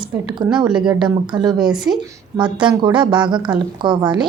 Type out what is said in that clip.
పెట్టుకున్న ఉల్లిగడ్డ ముక్కలు వేసి మొత్తం కూడా బాగా కలుపుకోవాలి.